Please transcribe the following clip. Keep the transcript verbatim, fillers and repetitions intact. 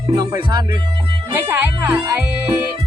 น้องไพศาลดิ ไม่ใช่ค่ะ ไอ